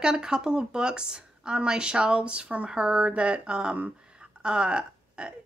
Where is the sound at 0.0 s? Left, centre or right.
Centre.